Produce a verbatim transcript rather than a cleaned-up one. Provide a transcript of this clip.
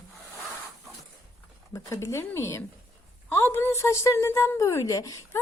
Bakabilir miyim? Aa, bunun saçları neden böyle? Ya.